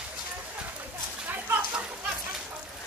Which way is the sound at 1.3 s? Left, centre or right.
Right.